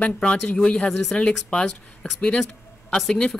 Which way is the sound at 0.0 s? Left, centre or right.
Centre.